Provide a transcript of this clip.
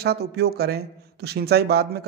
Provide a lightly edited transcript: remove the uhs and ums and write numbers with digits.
साथ उपयोग करें तो सिंचाई बाद में।